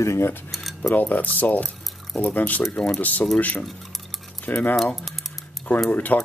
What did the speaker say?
It, but all that salt will eventually go into solution. Okay, now, according to what we talked